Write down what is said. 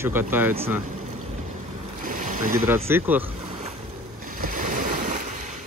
Еще катаются на гидроциклах.